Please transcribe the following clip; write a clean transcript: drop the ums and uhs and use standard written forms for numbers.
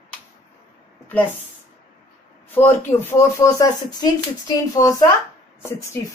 Plus 4 cube, 4 4s are 16, 16 4s are 64.